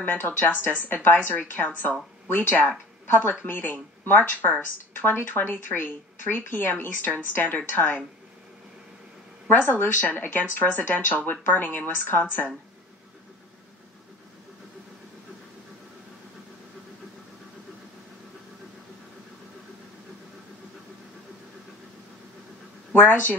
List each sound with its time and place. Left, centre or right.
0.0 s speech: left
9.5 s speech: left
22.9 s speech: left